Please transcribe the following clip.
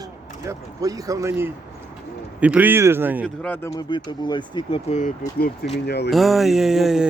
Я поїхав на ній. І приїдеш на ній. Під градами бита була, стікла по хлопці міняли. Ай-яй-яй.